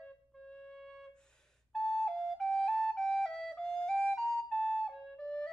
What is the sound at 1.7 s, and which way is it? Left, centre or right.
Flute, centre.